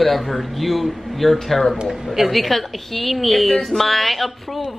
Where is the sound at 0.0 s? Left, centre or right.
Centre.